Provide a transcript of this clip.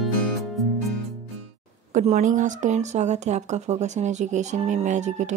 Good morning aspirant, स्वागत है आपका focus on education में। मैं एजुकेटर।